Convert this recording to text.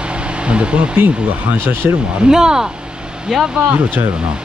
なんでこのピンクが反射してるもんある。なあ、やば。色ちゃうやろな。